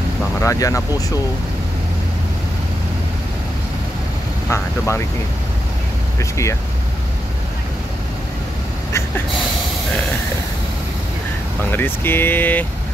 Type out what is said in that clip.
Bang Raja Naposo. Ah, itu Bang Rizky. Rizky ya. Bang Rizky.